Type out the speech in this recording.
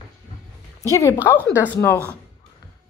Hier, wir brauchen das noch.